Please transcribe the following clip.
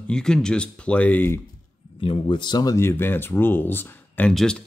You can just play, you know, with some of the advanced rules and just